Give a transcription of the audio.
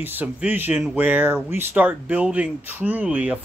Some vision where we start building truly a